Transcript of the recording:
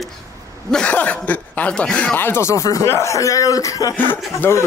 Hij heeft al zoveel. Ja, jij ook. Nodig.